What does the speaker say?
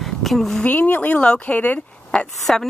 Conveniently located at